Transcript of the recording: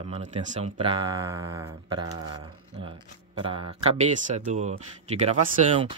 Manutenção para cabeça de gravação.